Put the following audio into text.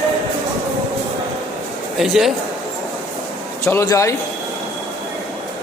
এই যে চলো যাই।